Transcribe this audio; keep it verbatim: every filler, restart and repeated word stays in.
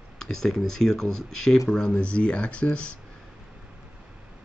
It's taking this helical shape around the z-axis.